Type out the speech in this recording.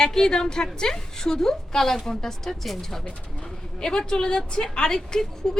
একই দাম থাকছে, শুধু কালার কন্ট্রাস্টটা চেঞ্জ হবে। এবার চলে যাচ্ছে আরেকটি খুবই